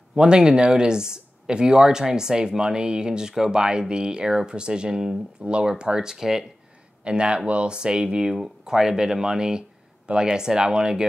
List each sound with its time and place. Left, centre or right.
0.1 s speech: centre
7.1 s speech: right